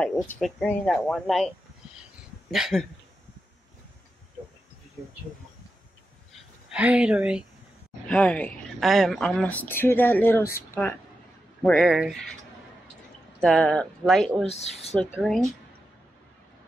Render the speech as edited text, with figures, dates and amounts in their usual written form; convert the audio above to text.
Light was flickering that one night. Don't make the video too long. Alright, alright. Alright, I am almost to that little spot where the light was flickering.